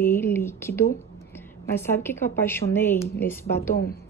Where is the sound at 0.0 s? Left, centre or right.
Centre.